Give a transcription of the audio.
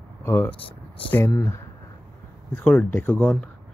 A 10, it's called a decagon.